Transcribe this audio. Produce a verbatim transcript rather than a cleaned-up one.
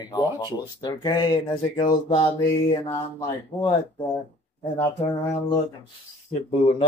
Gotcha. Almost, okay? And as it goes by me, and I'm like, what the? And I turn around and look, and it blew another.